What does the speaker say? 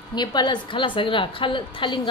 ངའི་པཱ་ལགས་ཁ་ལག་ཟ་གི་ར། ཁ་ལག་ཐ་ལིང་ག་